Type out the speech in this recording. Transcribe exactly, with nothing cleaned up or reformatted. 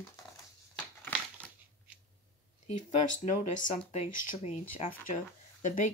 He first noticed something strange after the big.